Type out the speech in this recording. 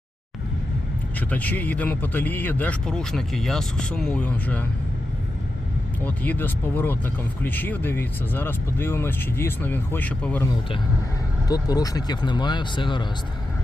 Читачі, їдемо по Телігі, де ж порушники? Я сумую вже. От їде з поворотником, включив, дивіться, зараз подивимось, чи дійсно він хоче повернути. Тут порушників немає, все гаразд.